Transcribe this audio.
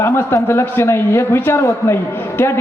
ग्रामस्थांचं लक्ष नाही, एक विचार होत नाही त्या.